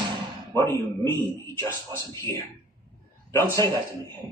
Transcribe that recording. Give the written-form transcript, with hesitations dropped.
What do you mean he just wasn't here? Don't say that to me, Hayes.